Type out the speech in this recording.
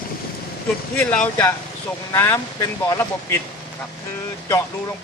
จุดที่เราจะส่งน้ำเป็นบ่อระบบปิด คือเจาะรูลง